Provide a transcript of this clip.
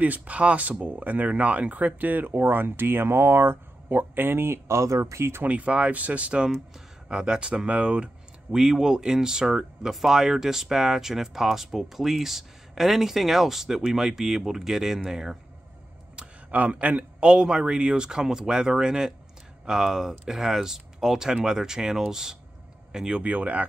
Is possible and they're not encrypted or on DMR or any other P25 system, that's the mode. We will insert the fire dispatch and, if possible, police and anything else that we might be able to get in there. And all of my radios come with weather in it. It has all 10 weather channels, and you'll be able to access.